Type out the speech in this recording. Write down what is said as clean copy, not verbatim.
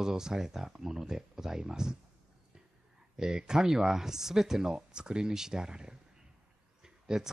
造されたものでございます。神はすべての作り主であられる。で、